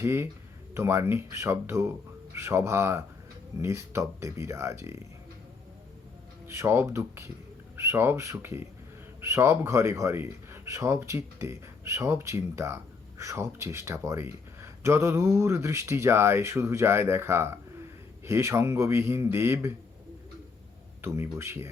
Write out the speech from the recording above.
তোমার নিঃশব্দ সভা নিস্তব্ধে বিরাজে। সব দুঃখে, সব সুখে, সব ঘরে ঘরে, সব চিত্তে, সব চিন্তা, সব চেষ্টা পরে, যতদূর দৃষ্টি যায় শুধু যায় দেখা, হে সঙ্গবিহীন দেব তুমি বসিয়া।